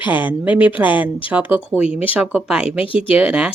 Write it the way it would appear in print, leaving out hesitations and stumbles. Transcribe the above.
แผนไม่มี plan ชอบก็คุย ไม่ชอบก็ไป ไม่คิดเยอะนะ